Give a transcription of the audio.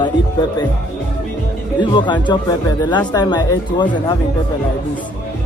Eat pepper. People can chop pepper. The last time I ate wasn't having pepper like this.